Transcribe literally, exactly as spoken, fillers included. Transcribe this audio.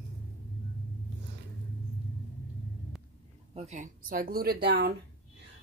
Okay, so I glued it down.